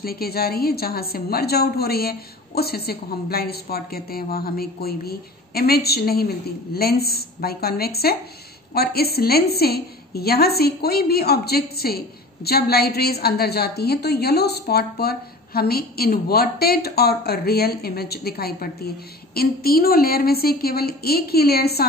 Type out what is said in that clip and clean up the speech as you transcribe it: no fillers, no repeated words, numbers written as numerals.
लेके जा रही है, जहां से मर्ज आउट हो रही है, उस हिस्से को हम ब्लाइंड स्पॉट कहते हैं। वहां हमें कोई भी इमेज नहीं मिलती। लेंस बाइकॉन्वेक्स है और इस लेंस से यहां से कोई भी ऑब्जेक्ट से जब लाइट रेज अंदर जाती है तो येलो स्पॉट पर हमें इन्वर्टेड और रियल इमेज दिखाई पड़ती है। इन तीनों लेयर में से केवल एक ही लेयर।